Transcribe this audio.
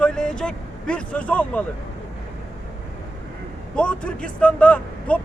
Söyleyecek bir sözü olmalı. Doğu Türkistan'da.